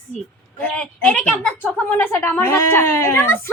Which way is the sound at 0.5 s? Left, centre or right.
Centre.